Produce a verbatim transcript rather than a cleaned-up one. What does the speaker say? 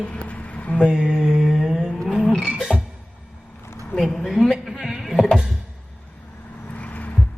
เหม็น เหม็นไหม ไม่